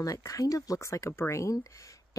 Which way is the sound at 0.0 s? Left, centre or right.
Left.